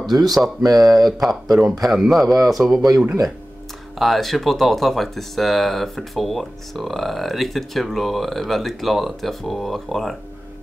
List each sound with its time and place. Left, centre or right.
0.3 s speech: centre
0.7 s speech: right
0.9 s speech: centre
4.0 s speech: centre